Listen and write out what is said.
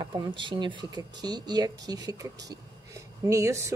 A pontinha fica aqui e aqui fica aqui. Nisso,